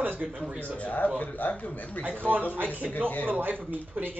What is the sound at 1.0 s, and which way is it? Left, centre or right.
Speech, left.